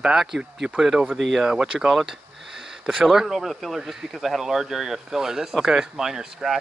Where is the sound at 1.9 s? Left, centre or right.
Centre.